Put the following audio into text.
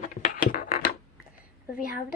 Aber wir haben